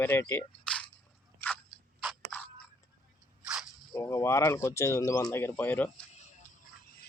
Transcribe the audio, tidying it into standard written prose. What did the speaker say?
Variety. ఒక వారానికి వచ్చేది ఉంది మన దగ్గర పైరు.